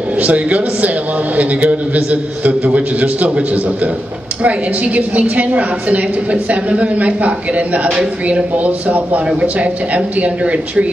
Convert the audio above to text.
So you go to Salem and you go to visit the witches. There's still witches up there. Right, and she gives me 10 rocks, and I have to put 7 of them in my pocket and the other 3 in a bowl of salt water, which I have to empty under a tree.